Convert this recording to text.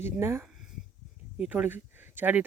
રીતના એ થોડીક જાડી.